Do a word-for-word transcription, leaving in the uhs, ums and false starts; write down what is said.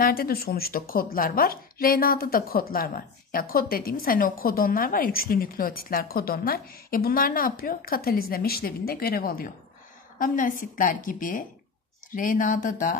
De sonuçta kodlar var. R N A'da da kodlar var. Ya kod dediğimiz hani o kodonlar var ya, üçlü nükleotitler, kodonlar. E bunlar ne yapıyor? Katalizleme işlevinde görev alıyor. Amino asitler gibi R N A'da da